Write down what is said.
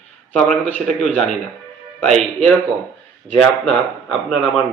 তো আমরা কিন্তু সেটা কেউ জানি না। তাই এরকম যে আপনার আমার।